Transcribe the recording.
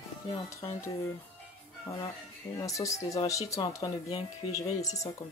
Il est en train de... Voilà, la sauce des arachides sont en train de bien cuire. Je vais laisser ça comme